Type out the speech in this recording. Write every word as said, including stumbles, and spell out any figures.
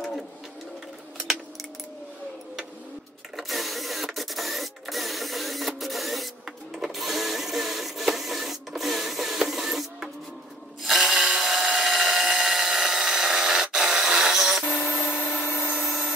(no speech)